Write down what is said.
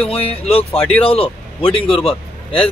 खंय लोक फाटीं रावलो वोटींग करपाक. हे.